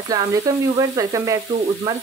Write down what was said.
अस्सलाम वालेकुम viewers, welcome back to Uzma.